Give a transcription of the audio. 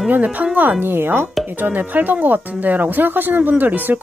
작년에 판 거 아니에요? 예전에 팔던 거 같은데 라고 생각하시는 분들 있을